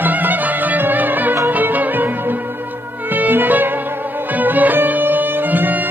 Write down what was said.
(no speech)